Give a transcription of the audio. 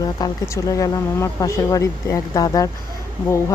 কালকে চলে গেলাম আমার পাশের বাড়ির এক দাদার বউ।